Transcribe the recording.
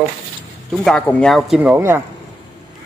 Chúng ta cùng nhau chiêm ngưỡng nha.